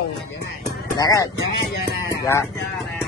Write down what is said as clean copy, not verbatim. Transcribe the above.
Dạ. Dạ.